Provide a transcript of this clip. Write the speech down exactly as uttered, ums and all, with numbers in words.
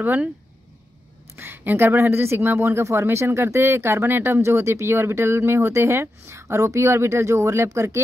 Carbon and carbon hydrogen sigma bond का formation करते हैं। कार्बन एटम जो होते हैं पी ऑर्बिटल में होते हैं और वो पी ऑर्बिटल जो ओवरलैप करके।